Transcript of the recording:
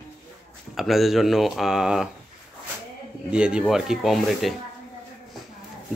আপনাদের জন্য দিয়ে দিব আর কি কম রেটে।